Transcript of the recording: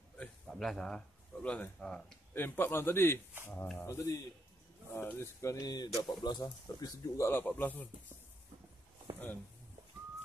14 lah. 14 eh? Ha. Eh, 4 malam tadi. Ha. Malam tadi. Ha, ni sekarang ni dah 14 lah. Tapi sejuk juga lah 14 pun. Kan?